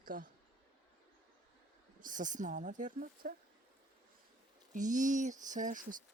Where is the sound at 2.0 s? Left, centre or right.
Right.